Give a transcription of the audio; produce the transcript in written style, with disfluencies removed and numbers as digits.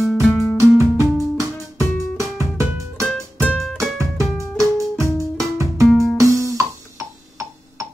(no speech)